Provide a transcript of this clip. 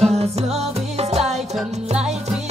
'Cause love is life and life.